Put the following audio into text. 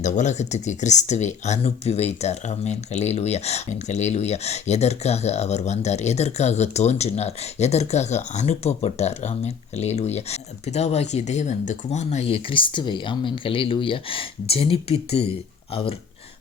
இந்த உலகத்துக்கு கிறிஸ்துவை அனுப்பி வைத்தார். ஆமேன், ஹல்லேலூயா, ஆமேன், ஹல்லேலூயா. எதற்காக அவர் வந்தார்? எதற்காக தோன்றினார்? எதற்காக அனுப்பப்பட்டார்? ஆமேன், ஹல்லேலூயா. பிதாவாகிய தேவன் இந்த குமாரனாகிய கிறிஸ்துவை, ஆமேன், ஹல்லேலூயா, ஜெனிப்பித்து அவர்